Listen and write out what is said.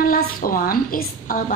Last one is about.